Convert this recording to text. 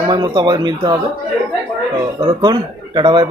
সময় মতো আবার মিলতে হবে। তো ততক্ষণ টাটা, বাই।